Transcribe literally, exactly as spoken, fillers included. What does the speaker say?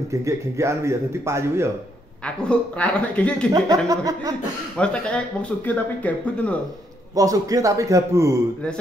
Genggek-genggekan kuwi ya dadi payu ya. Aku rara nek genggek-genggekan. Maksudnya kayak wong sugih tapi gabut ngono lho. Wong sugih tapi gabut. Lah.